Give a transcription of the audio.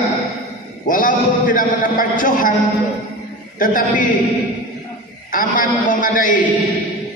Walaupun tidak mendapat johan, tetapi amat memadai.